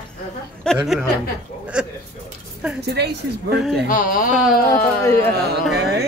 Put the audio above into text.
Today's his birthday. Oh, yeah. Okay.